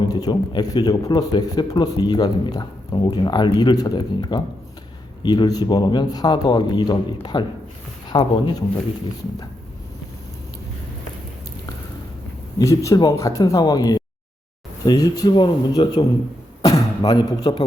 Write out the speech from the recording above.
되죠. x제곱 플러스 x 플러스 2가 됩니다. 그럼 우리는 R2를 찾아야 되니까 2를 집어넣으면 4 더하기 2 더하기 8, 4번이 정답이 되겠습니다. 27번 같은 상황이에요. 자, 27번은 문제가 좀 많이 복잡하고.